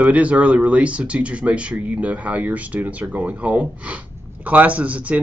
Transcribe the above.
It is early release, so teachers, make sure you know how your students are going home. Classes attended.